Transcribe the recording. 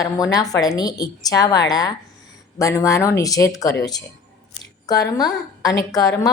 કર્મોના ફળની ઈચ્છાવાળા બનવાનો નિષેધ કર્યો છે. કર્મ અને કર્મ.